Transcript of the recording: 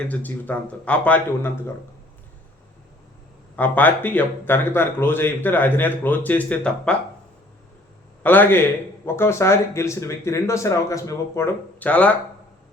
జీవితాంతం ఆ పార్టీ ఉన్నంత వరకు. ఆ పార్టీ తనకు తాను క్లోజ్ అయిపోతే, అధినేత క్లోజ్ చేస్తే తప్ప. అలాగే ఒకసారి గెలిచిన వ్యక్తి రెండోసారి అవకాశం ఇవ్వకపోవడం చాలా.